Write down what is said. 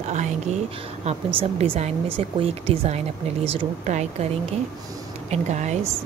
आएंगे। आप इन सब डिज़ाइन में से कोई एक डिज़ाइन अपने लिए ज़रूर ट्राई करेंगे। And guys,